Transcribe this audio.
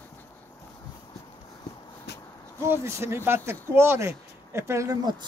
Scusi se mi batte il cuore, è per l'emozione.